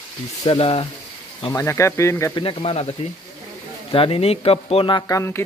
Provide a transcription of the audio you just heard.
Bisa lah. Mamanya Kevin, Kevinnya kemana tadi? Dan ini keponakan kita.